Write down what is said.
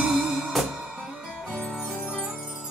(no speech)